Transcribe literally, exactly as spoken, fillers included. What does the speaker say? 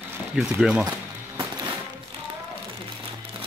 Give it to Grandma.